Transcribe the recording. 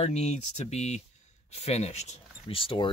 Needs to be finished, restored.